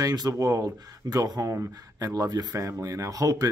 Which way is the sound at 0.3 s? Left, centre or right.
Right.